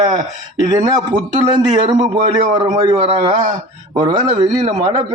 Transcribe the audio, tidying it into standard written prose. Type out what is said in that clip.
இது என்ன புத்துலேருந்து எறும்பு போலியே வர்ற மாதிரி வராங்க. ஒரு வேளை வெளியில் மழை.